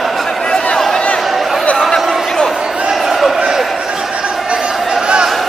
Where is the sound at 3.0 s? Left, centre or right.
Centre.